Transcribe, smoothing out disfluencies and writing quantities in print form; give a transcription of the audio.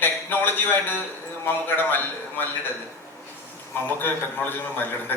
ടെക്നോളജിയുമായിട്ട് മമ്മൂക്കയുടെ മല്ലിടല്. നമുക്ക് ടെക്നോളജി മല്ലിടേണ്ട.